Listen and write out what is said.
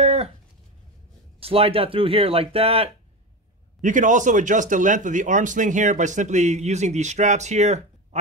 Slide that through here like that. You can also adjust the length of the arm sling here by simply using these straps here.